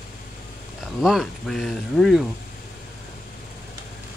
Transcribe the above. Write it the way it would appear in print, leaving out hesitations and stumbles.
That lunch, man, is real.